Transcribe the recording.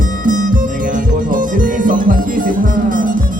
ในงานโอท็อปซิตี้ 2025